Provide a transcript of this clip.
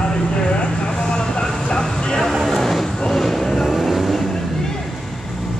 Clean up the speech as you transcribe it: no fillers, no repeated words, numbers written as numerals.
Habe ich gehört. Schauen wir mal, ob das klappt hier. Oh,